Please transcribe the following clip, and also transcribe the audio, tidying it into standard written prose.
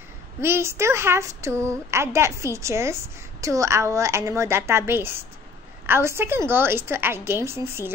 We still have to add that features to our animal database. Our second goal is to add games in Sea.